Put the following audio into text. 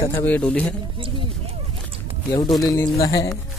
हवे डोली है, यहू डोली नींदना है।